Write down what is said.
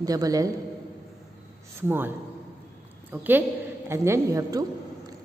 Double L small. Okay, and then you have to